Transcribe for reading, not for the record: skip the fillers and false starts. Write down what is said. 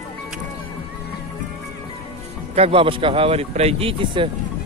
Как бабушка говорит, пройдитесь.